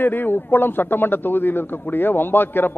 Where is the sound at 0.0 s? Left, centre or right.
Left.